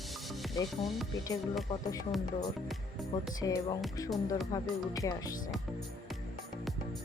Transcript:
দেখুন পিঠেগুলো কত সুন্দর হচ্ছে এবং সুন্দরভাবে উঠে আসছে।